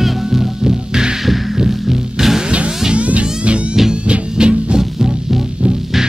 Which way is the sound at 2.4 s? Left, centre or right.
Right.